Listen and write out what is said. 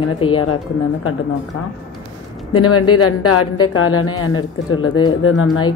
എങ്ങനെ തയ്യാറാക്കുന്നതെന്ന് കണ്ടു നോക്കാം. ഇതിനു വേണ്ടി 2 ആടിന്റെ കാലാണ് ഞാൻ എടുത്തിട്ടുള്ളത്. ഇത് നന്നായി